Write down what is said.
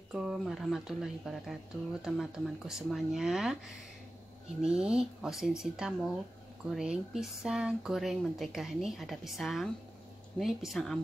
Assalamualaikum warahmatullahi wabarakatuh, teman-temanku semuanya. Ini Osin Sinta mau goreng pisang goreng mentega. Ini ada pisang, ini pisang.